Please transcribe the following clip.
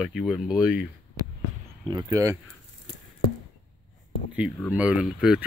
Like you wouldn't believe. Okay. Keep the remote in the picture.